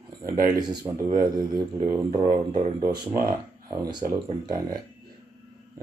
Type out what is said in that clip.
Dialysis பண்ணுறது அது இது இப்படி 1.5 2 வருஷமாக அவங்க செலவு பண்ணிட்டாங்க.